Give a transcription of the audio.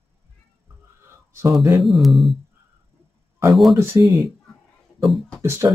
So then I want to see the study.